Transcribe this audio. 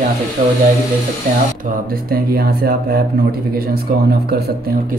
यहाँ से शो हो जाएगी, देख सकते हैं आप। तो आप देखते हैं कि यहाँ से आप ऐप नोटिफिकेशंस को ऑन ऑफ कर सकते हैं और किस